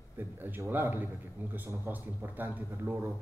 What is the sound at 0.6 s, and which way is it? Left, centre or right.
Speech, right.